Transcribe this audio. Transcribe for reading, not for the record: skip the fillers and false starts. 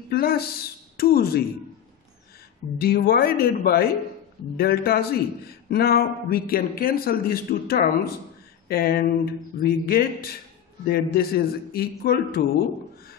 Plus 2z divided by delta z. Now we can cancel these two terms and we get that this is equal to